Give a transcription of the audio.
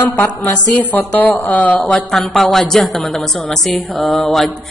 Part masih foto tanpa wajah teman-teman semua, masih.